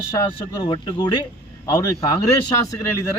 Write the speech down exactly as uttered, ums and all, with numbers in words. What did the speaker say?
ಶಾಸಕರು ಒಟ್ಟುಗೂಡಿ ಅವರು ಕಾಂಗ್ರೆಸ್ ಶಾಸಕರು ಹೇಳಿದ್ದಾರೆ.